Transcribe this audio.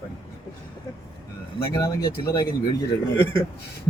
എന്നെങ്ങനെയാണെങ്കിൽ ചില്ലറയൊക്കെ മേടിച്ചിട്ട്.